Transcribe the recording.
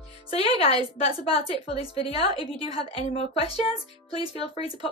So yeah guys, that's about it for this video. If you do have any more questions, please feel free to pop